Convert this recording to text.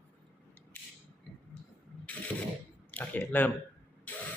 โอเค เริ่ม